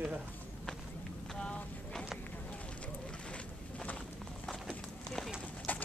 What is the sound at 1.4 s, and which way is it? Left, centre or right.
Vehicle, centre.